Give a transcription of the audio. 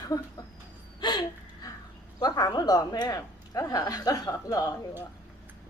ก็ถามว่าหล่อแม่ก็หาก็หล่ออยู่อะ